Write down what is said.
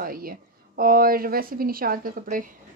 आई है। और वैसे भी निशात के कपड़े।